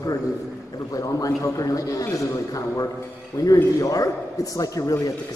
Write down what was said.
And you've ever played online poker and you're like, eh, it doesn't really kind of work. When you're in VR, it's like you're really at the